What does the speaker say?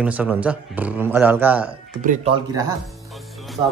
देख्न सक्नुहुन्छ, अलि हल्का थुप्रै टल्किरह।